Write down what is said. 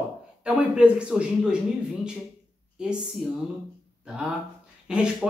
É uma empresa que surgiu em 2020, esse ano, tá? Em resposta